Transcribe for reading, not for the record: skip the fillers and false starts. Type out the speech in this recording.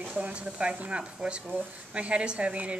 Pull into the parking lot before school. My head is heavy and it